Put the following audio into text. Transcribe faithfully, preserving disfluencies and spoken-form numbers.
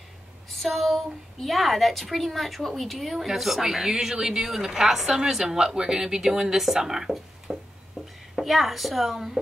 So, yeah, that's pretty much what we do in the That's what we summer. usually do in the past summers and what we're gonna be doing this summer. Yeah, so.